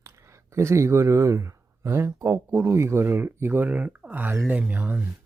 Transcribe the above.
그래서 이거를 거꾸로 이거를 알려면.